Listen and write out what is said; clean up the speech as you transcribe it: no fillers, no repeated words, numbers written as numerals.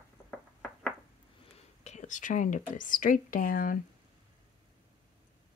Okay, let's try and dip this straight down.